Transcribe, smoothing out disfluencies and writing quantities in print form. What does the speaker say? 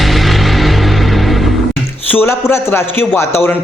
सोलापुरात राजकीय वातावरण.